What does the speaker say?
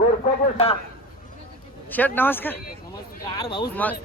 शेठ नमस्कार. नमस्कार भाऊ.